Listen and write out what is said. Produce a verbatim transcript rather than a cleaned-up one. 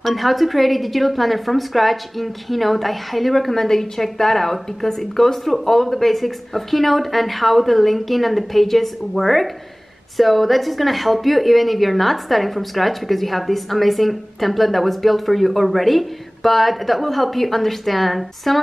On how to create a digital planner from scratch in Keynote. I highly recommend that you check that out because it goes through all of the basics of Keynote and how the linking and the pages work. So that's just gonna help you even if you're not starting from scratch, because you have this amazing template that was built for you already, but that will help you understand some